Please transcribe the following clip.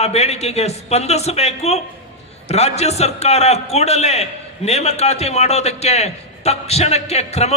ಬೇಡಿಕೆಗೆ ಸ್ಪಂದಿಸಬೇಕು. ರಾಜ್ಯ ಸರ್ಕಾರ ಕೂಡಲೇ ನೇಮಕಾತಿ ಮಾಡೋದಕ್ಕೆ ತಕ್ಷಣಕ್ಕೆ ಕ್ರಮ.